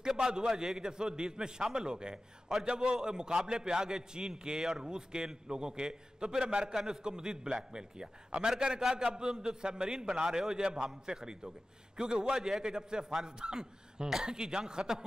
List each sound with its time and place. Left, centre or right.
0.0 s a man's voice: centre